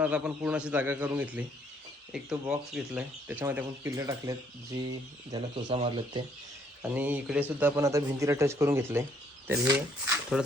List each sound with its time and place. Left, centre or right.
0.0 s speech: centre; by 6.2 s right
6.8 s speech: centre